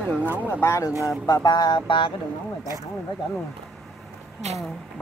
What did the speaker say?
Đường ống là ba đường, ba cái đường ống này chạy thẳng lên tới chảnh luôn. Ừ.